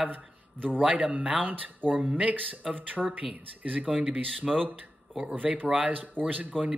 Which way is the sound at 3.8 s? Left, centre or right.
Right.